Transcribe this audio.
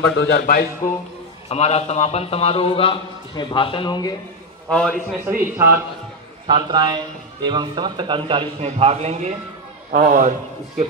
2022 को हमारा समापन समारोह होगा। इसमें भाषण होंगे और इसमें सभी छात्र छात्राएं एवं समस्त कर्मचारी इसमें भाग लेंगे और इसके।